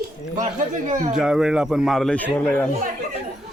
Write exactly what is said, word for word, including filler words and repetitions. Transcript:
ज्या वेळेला आपण मार्लेश्वरला याल.